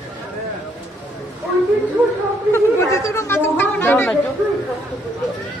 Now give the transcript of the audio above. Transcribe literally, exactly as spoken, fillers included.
বলছি তোরা মাথা।